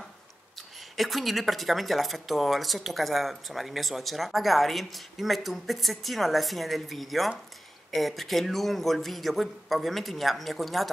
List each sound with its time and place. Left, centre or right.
0.6 s speech: centre